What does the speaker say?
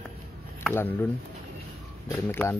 Landun, dari mic Landun.